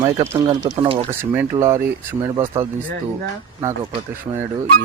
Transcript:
అమాయకత్వం కనిపిస్తున్న ఒక cement lorry cement బస్తాలు దించుతూ నాకు ప్రత్యక్షమయ్యాడు.